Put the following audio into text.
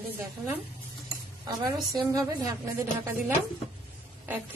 দেখালাম, আবারও সেম ভাবে ঢাকনা দিয়ে ঢাকা দিলাম। 1।